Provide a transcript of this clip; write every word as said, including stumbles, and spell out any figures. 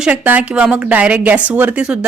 शकता किंवा मग डायरेक्ट गॅसवरती सुद्धा.